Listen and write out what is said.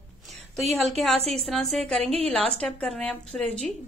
तो ये हल्के हाथ से इस तरह से करेंगे। ये लास्ट स्टेप कर रहे हैं आप सुरेश जी।